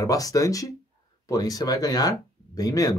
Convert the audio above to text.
Bastante, porém você vai ganhar bem menos.